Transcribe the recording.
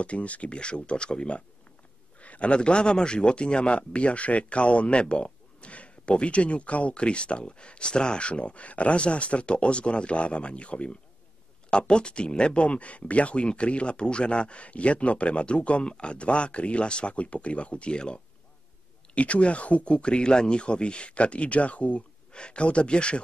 Životinjski bješe u točkovima. A nad glavama životinjama bijaše kao nebo, po viđenju kao kristal, strašno, razastrto ozgo nad glavama njihovim. A pod tim nebom bijahu im krila pružena jedno prema drugom, a dva krila svakoj pokrivahu tijelo. I čujah huku krila njihovih kad iđahu, kao da bješe.